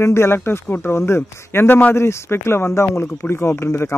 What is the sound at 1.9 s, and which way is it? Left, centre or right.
Speech, left.